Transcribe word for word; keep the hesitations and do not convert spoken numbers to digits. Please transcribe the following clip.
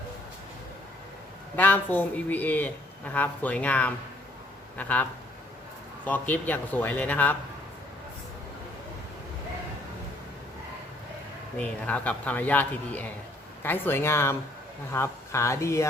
ด้ามโฟม EVA นะครับ สวยงาม นะครับ foregrip อย่างสวยเลยนะครับ นี่นะครับกับทามายา ที ดี Air ไกด์สวยงามนะครับ ขาเดียว